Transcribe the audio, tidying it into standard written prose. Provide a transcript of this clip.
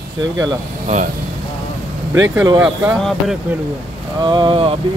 Save केला. हय. Brake fail हुआ आपका? हाँ, ब्रेक फेल हुआ. अभी.